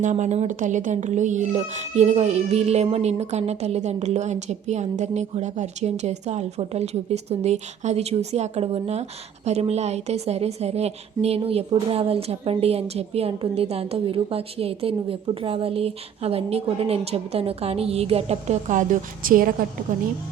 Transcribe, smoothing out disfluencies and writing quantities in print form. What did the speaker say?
నా మనవడు తల్లిదండ్రులు వీళ్ళు, ఇదిగో వీళ్ళేమో నిన్ను కన్న తల్లిదండ్రులు అని చెప్పి అందరినీ కూడా పరిచయం చేస్తూ వాళ్ళ ఫోటోలు చూపిస్తుంది. అది చూసి అక్కడ ఉన్న పరిమళ అయితే సరే సరే నేను ఎప్పుడు రావాలి చెప్పండి అని చెప్పి అంటుంది. దాంతో విరూపాక్షి అయితే నువ్వు ఎప్పుడు రావాలి అవన్నీ కూడా నేను చెబుతాను, కానీ ఈ గెటప్తో కాదు, చీర కట్టుకొని.